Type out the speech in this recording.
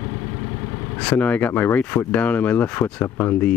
So now I got my right foot down and my left foot's up on the